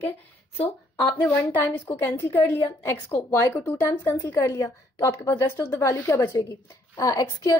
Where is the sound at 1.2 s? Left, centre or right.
Left.